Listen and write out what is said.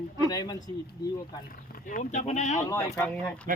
ตัวใดมันสิดีกว่ากัน เดี๋ยวผมจับบันไดให้ เอาร้อย ข้างนี้ให้